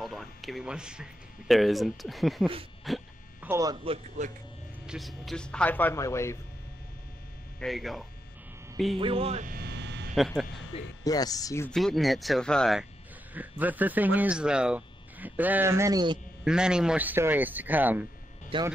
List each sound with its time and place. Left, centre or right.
0.0 s a sound: centre
1.5 s speech: centre
3.4 s speech: centre
4.8 s speech: centre
7.6 s speech: centre
8.9 s speech: right
10.1 s speech: centre
10.7 s speech: centre
16.4 s speech: centre
18.5 s speech: right